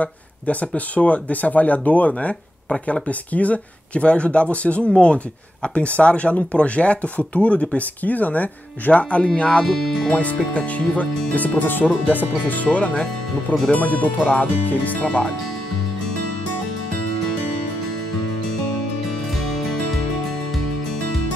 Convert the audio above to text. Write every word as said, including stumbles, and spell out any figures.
Dessa pessoa, desse avaliador, né, para aquela pesquisa, que vai ajudar vocês um monte a pensar já num projeto futuro de pesquisa, né, já alinhado com a expectativa desse professor, dessa professora, né, no programa de doutorado que eles trabalham.